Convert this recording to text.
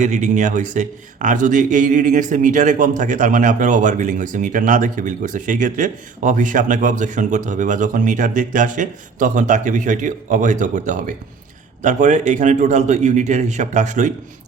Reading নেওয়া হয়েছে। আর যদি এই রিডিংয়ের সে মিটারে কম থাকে, তার মানে আপনার ওভার বিলিং হয়েছে, মিটার না দেখে বিল করছে। সেই ক্ষেত্রে অফিসে আপনাকে অবজেকশন করতে হবে, বা যখন মিটার দেখতে আসে তখন তাকে বিষয়টি অবহিত করতে হবে। তারপরে এখানে টোটাল তো ইউনিটের হিসাবটা আসলোই।